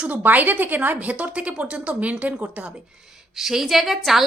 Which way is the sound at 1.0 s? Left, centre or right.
Right.